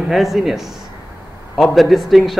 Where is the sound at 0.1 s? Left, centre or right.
Centre.